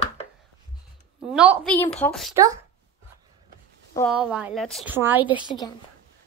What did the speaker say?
Not the imposter. Alright, let's try this again.